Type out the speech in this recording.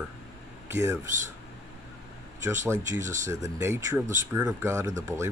Gives. Just like Jesus said, the nature of the Spirit of God in the believer.